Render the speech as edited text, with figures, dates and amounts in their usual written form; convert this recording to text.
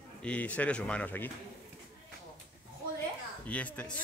Y seres humanos aquí. Y este.